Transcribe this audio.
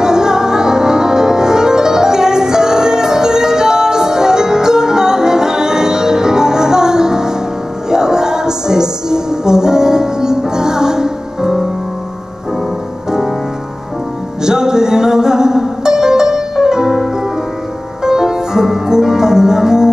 Que es restregarse con arena el paladar y ahogarse sin poder gritar. Yo te di un hogar, fue culpa del amor.